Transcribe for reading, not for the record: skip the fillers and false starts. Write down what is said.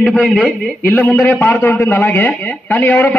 నిండిపోయింది, ఇళ్ళ ముందరే పారుతూ ఉంటుంది అలాగే. కానీ ఎవరు.